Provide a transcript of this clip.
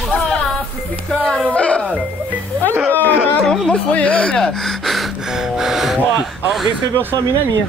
Nossa, que cara, mano. Ah, não, não foi eu, né? Ó, alguém escreveu sua mina é minha.